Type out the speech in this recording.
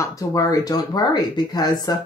Not to worry, don't worry, because